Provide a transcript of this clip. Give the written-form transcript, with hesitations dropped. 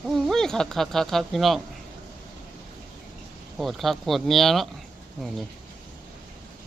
โอ้ยคักคักคักคักพี่น้อง โคตรคักโคตรเนียเนาะนี่